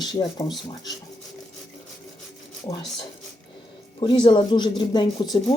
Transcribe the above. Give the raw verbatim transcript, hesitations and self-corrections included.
Як вам смачно. Ось. Порізала дуже дрібненьку цибулю.